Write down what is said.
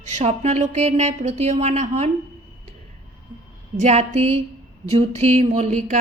স্বপ্নালোকের ন্যায় প্রতীয়মানা হন। জাতি, যূথী, মল্লিকা।